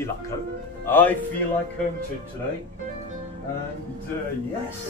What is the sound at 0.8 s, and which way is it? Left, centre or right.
Speech, centre.